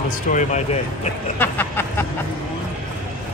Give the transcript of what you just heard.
The story of my day.